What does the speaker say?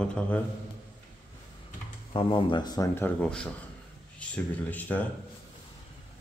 Otağı, hamam və sanitar qovşaq ikisi birlikdə.